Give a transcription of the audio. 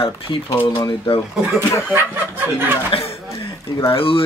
A peephole on it though. He be like, who